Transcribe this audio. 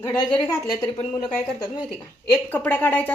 घड्या जरी घातल्या तरी पण मुलं काय करतात माहिती का, एक कपडा काढायचा.